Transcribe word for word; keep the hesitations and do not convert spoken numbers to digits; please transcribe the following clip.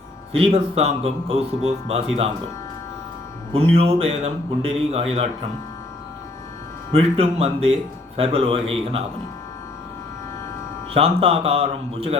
ஸ்ரீவத்சாங்கம் கௌசுபோஸ் பாசிதாங்கம் புண்ணியோபேதம் புண்டரீகாயதாட்சம் விஷ்ணும் வந்தே சர்வலோகைகநாதம். சாந்தாகாரம் புஜக.